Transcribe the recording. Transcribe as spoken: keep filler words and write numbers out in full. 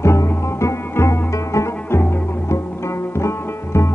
(no speech)